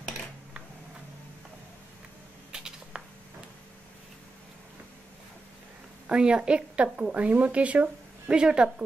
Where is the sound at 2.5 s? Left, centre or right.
Centre.